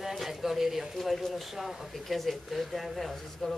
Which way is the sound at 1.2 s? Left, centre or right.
Centre.